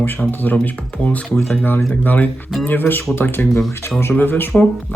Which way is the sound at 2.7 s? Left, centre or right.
Left.